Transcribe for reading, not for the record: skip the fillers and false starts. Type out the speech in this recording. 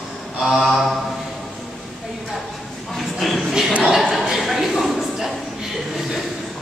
Are you wrapping? Are you almost done?